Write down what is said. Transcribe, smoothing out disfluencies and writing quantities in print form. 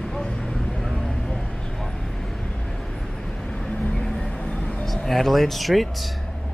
Adelaide Street.